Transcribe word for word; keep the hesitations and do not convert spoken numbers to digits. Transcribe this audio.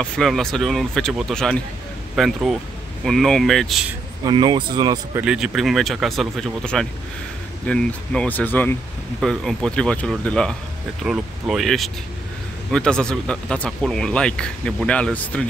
Aflăm la stadionul F C Botoșani pentru un nou meci, un nou sezon al Superligii, primul meci acasă al lui F C Botoșani din nou sezon împotriva celor de la Petrolul Ploiești. Nu uitați să dați acolo un like, nebuneală, strângeți.